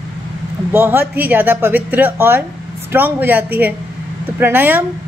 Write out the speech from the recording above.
बहुत ही ज़्यादा पवित्र और स्ट्रांग हो जाती है। तो प्राणायाम।